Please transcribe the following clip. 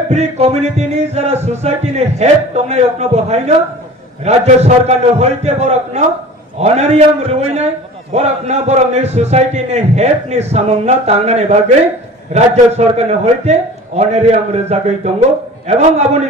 Every community ni jara society ni head tongnai rokno bo haino rajya sarkar no hoite borokno honorarium ruinai borokno borokni society ni head ni samungno tangnani bagwi rajya sarkar no hoite honorarium rwjagwi tongo ebong aboni।